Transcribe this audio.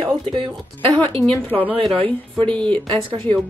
Alt jeg har gjort. Jeg har ingen planer i dag, fordi jeg skal ikke jobbe.